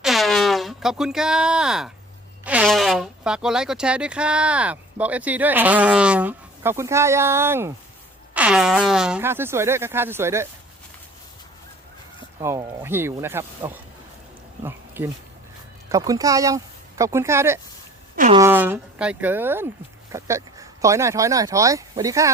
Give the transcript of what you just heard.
ขอบคุณค่ะ ฝากกดไลค์กดแชร์ด้วยค่ะ บอก FC ด้วย ขอบคุณค่ะยัง ค่าสวยๆด้วยค่าสวยๆด้วย โอ้หิวนะครับโอ้ เอากิน ขอบคุณค่ายัง ขอบคุณค่าด้วย ไกลเกิน ถอยหน่อย ถอยหน่อย ถอยสวัสดีค่ะ